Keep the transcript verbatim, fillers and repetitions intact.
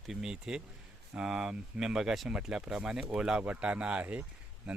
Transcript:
तुम्ही इथे अं, मी मगाशी म्हटल्याप्रमाणे ओला वटाणा आहे.